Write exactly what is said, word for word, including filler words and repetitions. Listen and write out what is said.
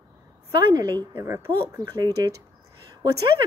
Finally, the report concluded, whatever